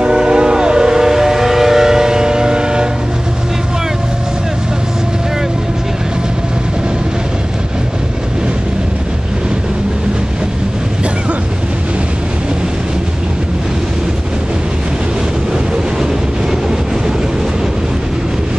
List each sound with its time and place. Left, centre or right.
0.0 s civil defense siren: centre